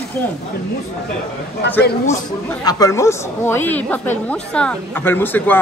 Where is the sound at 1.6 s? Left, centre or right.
Left.